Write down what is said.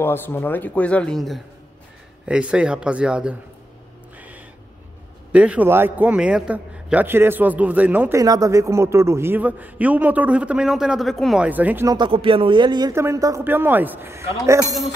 Nossa, mano, olha que coisa linda. É isso aí, rapaziada. Deixa o like, comenta. Já tirei suas dúvidas aí, não tem nada a ver com o motor do Riva. E o motor do Riva também não tem nada a ver com nós. A gente não tá copiando ele e ele também não tá copiando nós. Cada um.